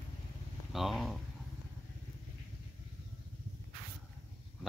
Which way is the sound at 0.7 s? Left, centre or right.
Centre.